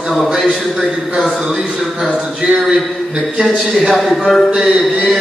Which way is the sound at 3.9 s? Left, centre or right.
Centre.